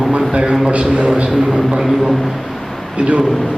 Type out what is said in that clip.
Muhammad Payg'ambar sallallohu alayhi vasallam bangio. Idu.